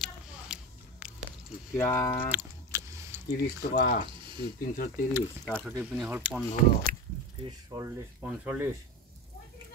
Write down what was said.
এতিয়া 30 টকা, 330। তাৰপিছত এইপিনে হ'ল 15, 30, 40, 45।